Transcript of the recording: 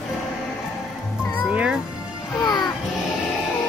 See her? Yeah.